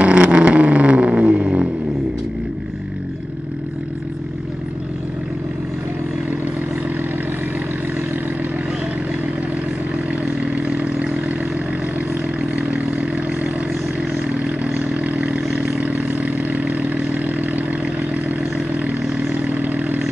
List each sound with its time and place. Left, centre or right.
0.0 s vehicle: right
10.1 s vehicle: right
12.4 s vehicle: right